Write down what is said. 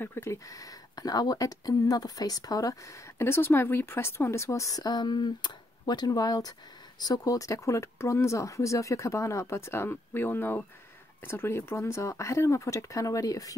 Very quickly. And I will add another face powder. And this was my repressed one. This was Wet n Wild, so-called, they call it bronzer, Reserve Your Cabana. But we all know it's not really a bronzer. I had it in my project pan already a few